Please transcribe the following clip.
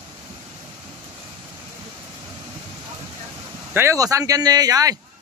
Jai ko san ken ne, jai.